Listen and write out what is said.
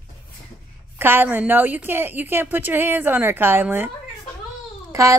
Kylan, no, you can't put your hands on her, Kylan.